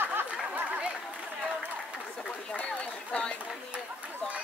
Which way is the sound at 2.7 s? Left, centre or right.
Left.